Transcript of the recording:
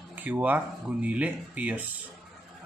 QR गुणिले PS.